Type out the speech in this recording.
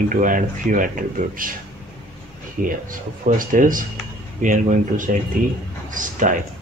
To add few attributes here. So first is we are going to set the style.